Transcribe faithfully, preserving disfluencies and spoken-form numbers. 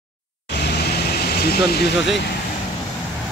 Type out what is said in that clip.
चितवन दिउँसो चाहिँ।